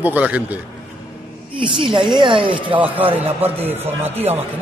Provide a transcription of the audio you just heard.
Un poco a la gente. Y sí, la idea es trabajar en la parte formativa más que